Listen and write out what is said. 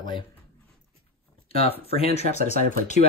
Way. For hand traps, I decided to play 2